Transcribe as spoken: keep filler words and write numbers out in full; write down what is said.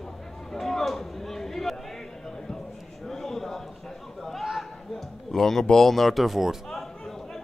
Lange bal naar Tervoort.